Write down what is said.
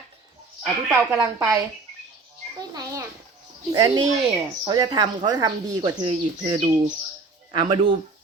อ่ะพี่เปากำลังไป ไปไหนอ่ะ อันนี้เขาทำดีกว่าเธออีกเธอดู อ่ะมาดู